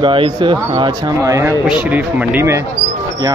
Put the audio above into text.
Guys आज हम आए हैं उच शरीफ मंडी में। यहाँ।